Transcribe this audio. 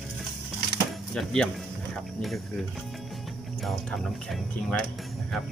ยอดเยี่ยมนะครับ นี่ก็คือ เราทำน้ำแข็งทิ้งไว้นะครับ